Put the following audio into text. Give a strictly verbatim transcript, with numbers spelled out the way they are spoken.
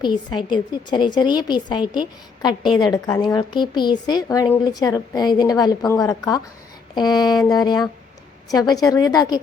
പീസായിട്ട്, ചെറിയ ചെറിയ പീസായിട്ട് കട്ട് ചെയ്തെടുക്കുക. നിങ്ങൾക്ക് ഈ പീസ് വേണമെങ്കിൽ ചെറു ഇതിന്റെ വലിപ്പം കുറക്കാം, എന്താ പറയുക, ചിലപ്പോൾ ചെറിയതാക്കി.